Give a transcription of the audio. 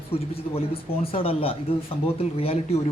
സൂചിപ്പിച്ചതുപോലെ ഇത് സ്പോൺസേഡ് അല്ല, ഇത് സംഭവത്തിൽ റിയാലിറ്റി.